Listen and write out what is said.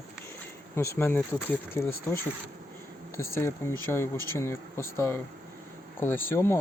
Ось в мене тут є такий листочок, то це я помічаю вощину, яку поставив. Коли сьома.